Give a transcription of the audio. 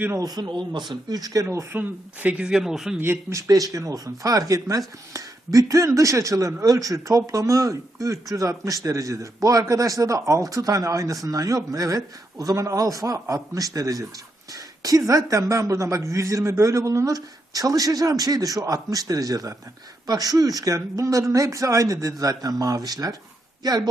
Olsun olmasın, üçgen olsun, sekizgen olsun, 75gen olsun fark etmez. Bütün dış açıların ölçü toplamı 360 derecedir. Bu arkadaşta da 6 tane aynısından yok mu? Evet. O zaman alfa 60 derecedir. Ki zaten ben buradan bak 120 böyle bulunur. Çalışacağım şey de şu 60 derece zaten. Bak şu üçgen, bunların hepsi aynı dedi zaten mavişler. Gel bu.